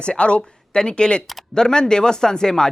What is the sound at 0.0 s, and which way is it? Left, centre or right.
Speech, left.